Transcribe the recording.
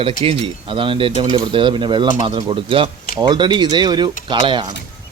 കിടക്കുകയും ചെയ്യും. അതാണ് എന്റെ ഏറ്റവും വലിയ പ്രത്യേകത. പിന്നെ വെള്ളം മാത്രം കൊടുക്കുക. ഓൾറെഡി ഇതേ ഒരു കളയാണ്.